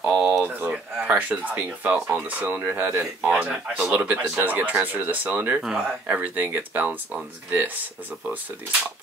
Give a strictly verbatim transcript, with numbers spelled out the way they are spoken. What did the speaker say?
All the pressure that's being felt on the cylinder head and on the little bit that does get transferred to the cylinder, Mm. everything gets balanced on this as opposed to these hot.